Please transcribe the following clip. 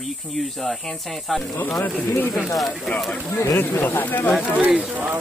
You can use hand sanitizer.